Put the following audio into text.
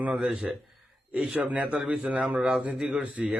দেশে। এইসব নেতার পিছনে আমরা রাজনীতি করছি।